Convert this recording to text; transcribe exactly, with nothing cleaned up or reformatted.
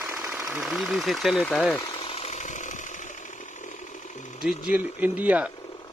ये बिजली से चलता है, डीजल इंडिया।